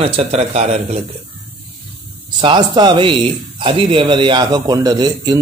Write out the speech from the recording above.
நட்சத்திரக்காரர்களுக்கு சாஸ்தாவை அதிதேவதையாக கொண்டது.